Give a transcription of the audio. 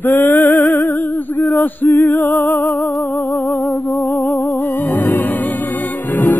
Desgraciado.